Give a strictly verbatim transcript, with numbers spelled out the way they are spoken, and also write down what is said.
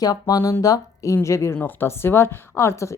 Yapmanın da ince bir noktası var. Artık.